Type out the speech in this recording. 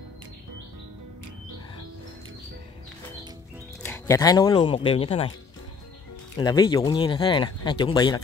Và Thái nói luôn một điều như thế này, là ví dụ như thế này nè, chuẩn bị là.